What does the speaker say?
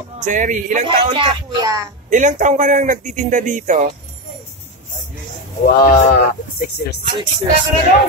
Jerry, ilang taon ka? Kuya. Ilang taon ka nang nagtitinda dito? Wow, 6 years. 6 years na.